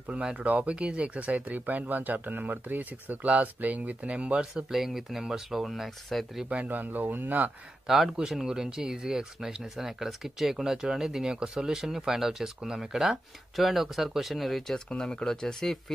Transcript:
ఇప్పుడు మన topic is exercise 3.1, chapter number 3, 6th class, playing with numbers. Playing with నెంబర్స్లో ఉన్న exercise 3.1లో ఉన్న third question గురించి ఈజీగా ఎక్స్ప్లెనేషన్ ఇస్తాను. ఎక్కడ స్కిప్ చేయకుండా చూడండి. దీని యొక్క సొల్యూషన్ని ఫైండ్ అవుట్ చేసుకుందాం. ఇక్కడ చూడండి, ఒకసారి క్వశ్చన్ని రీడ్ చేసుకుందాం. ఇక్కడ వచ్చేసి